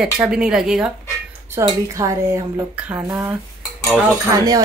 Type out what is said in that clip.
अच्छा भी नहीं लगेगा। सो अभी खा रहे हैं हम लोग खाना। आओ खाने।